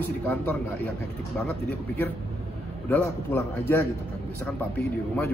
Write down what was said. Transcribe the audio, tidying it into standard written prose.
Sih di kantor nggak yang hectic banget, jadi aku pikir udahlah aku pulang aja gitu kan. Biasa kan papi di rumah.